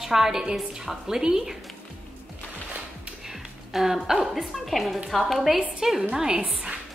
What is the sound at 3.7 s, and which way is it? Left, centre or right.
A woman's voice, centre.